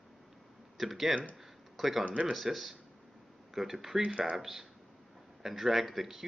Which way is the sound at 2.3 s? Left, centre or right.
Centre.